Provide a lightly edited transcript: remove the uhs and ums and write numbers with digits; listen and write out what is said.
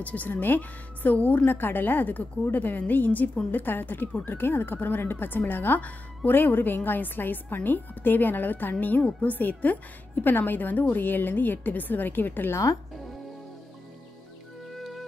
வச்சுருந்தேன். ஸோ ஊறின கடலை, அதுக்கு கூடவே வந்து இஞ்சி பூண்டு தட்டி போட்டிருக்கேன். அதுக்கப்புறமா 2 பச்சை மிளகாய், ஒரே ஒரு வெங்காயம் ஸ்லைஸ் பண்ணி தேவையான அளவு தண்ணியும் உப்பும் சேர்த்து இப்போ நம்ம இதை வந்து ஒரு 7லேருந்து 8 விசில் வரைக்கும் விட்டுடலாம்.